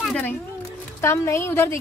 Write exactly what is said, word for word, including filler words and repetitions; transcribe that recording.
इधर नहीं, तम नहीं, उधर।